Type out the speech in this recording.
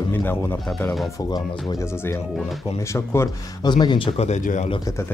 Minden hónapnál bele van fogalmazva, hogy ez az én hónapom, és akkor az megint csak ad egy olyan löketet.